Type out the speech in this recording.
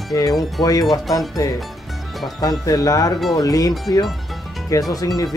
Un cuello bastante, bastante largo, limpio, que eso significa.